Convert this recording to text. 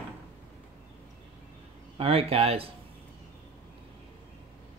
All right, guys.